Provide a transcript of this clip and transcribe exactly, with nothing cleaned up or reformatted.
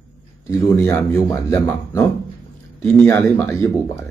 ဒီလိုနေရာမျိုးမှာလက်မနော်ဒီနေရာလေးမှာအရစ်ပိုပါတယ်။